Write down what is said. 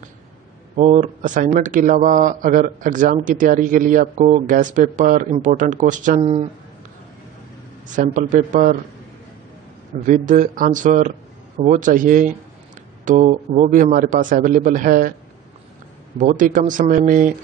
और असाइनमेंट के अलावा अगर एग्ज़ाम की तैयारी के लिए आपको guess paper, important question, sample paper with answer वो चाहिए तो वो भी हमारे पास अवेलेबल है। बहुत ही कम समय में।